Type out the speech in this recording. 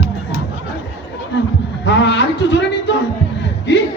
হ্যাঁ, আর একটু জোরে নিন তো। কি?